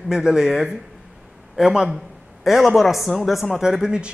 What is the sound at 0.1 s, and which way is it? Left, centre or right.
A man's voice, centre.